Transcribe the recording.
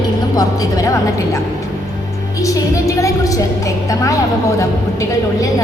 ഇന്നും പുറത്ത് ഇതുവരെ വന്നിട്ടില്ല. ഈ ശരിതെറ്റുകളെക്കുറിച്ച് വ്യക്തമായ അവബോധം കുട്ടികളുടെ ഉള്ളിൽ.